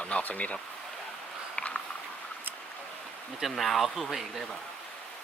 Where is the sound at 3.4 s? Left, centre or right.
Centre.